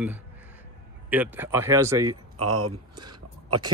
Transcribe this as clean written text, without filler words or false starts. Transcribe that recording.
It has a